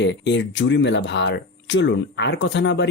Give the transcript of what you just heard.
এর জুড়ি মেলা ভার। চলুন আর কথা না বাড়িয়ে।